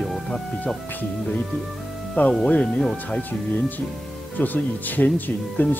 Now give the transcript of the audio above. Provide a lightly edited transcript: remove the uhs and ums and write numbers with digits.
它比较平了一点，但我也没有采取远景，就是以前景跟。